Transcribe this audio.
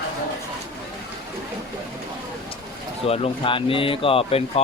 ส่วนโรงทานนี้ก็เป็นของ